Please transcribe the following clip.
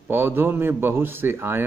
पौधों में बहुत से आयन।